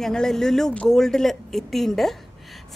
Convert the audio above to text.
ഞങ്ങൾ ലുലു ഗോൾഡിൽ എത്തിയിട്ടുണ്ട്.